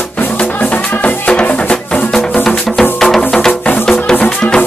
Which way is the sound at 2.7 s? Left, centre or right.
Centre.